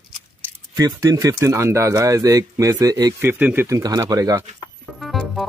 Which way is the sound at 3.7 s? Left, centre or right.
Right.